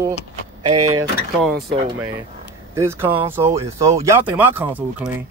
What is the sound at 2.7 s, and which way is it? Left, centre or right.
Speech, centre.